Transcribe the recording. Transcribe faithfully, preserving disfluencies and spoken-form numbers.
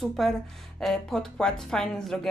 Super podkład, fajny z drogiego.